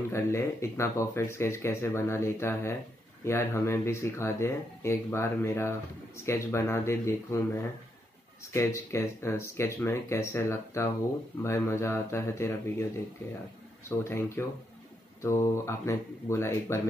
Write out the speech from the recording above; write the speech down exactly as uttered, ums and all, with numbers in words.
कर ले, इतना परफेक्ट स्केच कैसे बना लेता है यार, हमें भी सिखा दे, एक बार मेरा स्केच बना दे, देखूँ मैं स्केच कै, स्केच में कैसे लगता हूँ भाई, मज़ा आता है तेरा वीडियो देख के यार। So thank you. तो आपने बोला एक बार।